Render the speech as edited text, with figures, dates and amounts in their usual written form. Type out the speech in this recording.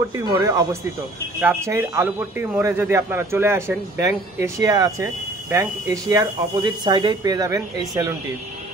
আলুপট্টির মোড়ে অবস্থিত। রাজশাহীর আলুপট্টির মোড়ে যদি আপনারা চলে আসেন, ব্যাংক এশিয়া আছে, ব্যাংক এশিয়ার অপোজিট সাইডেই পেয়ে যাবেন এই সেলুনটি।